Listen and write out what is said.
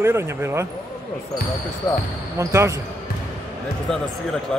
Fauliranje bilo, a? Dobro, sad, znate šta? Montaža. Neko zna da svira.